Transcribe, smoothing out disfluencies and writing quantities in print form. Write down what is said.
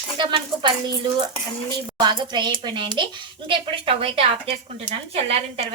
ఇంకా మనకు పల్లీలు అన్నీ బాగా ఫ్రై అయిపోయినాయండి. ఇంకా ఇప్పుడు స్టవ్ అయితే ఆఫ్ చేసుకుంటున్నాను. చల్లారిన తర్వాత.